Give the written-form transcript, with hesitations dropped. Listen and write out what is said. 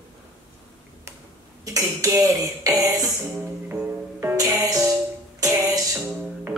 Could get it. Ass, cash, cash.